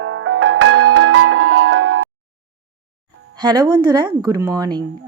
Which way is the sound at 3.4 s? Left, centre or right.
Centre.